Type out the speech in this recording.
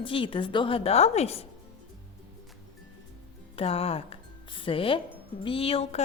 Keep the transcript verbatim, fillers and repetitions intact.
Діти, здогадались? Так, це білка.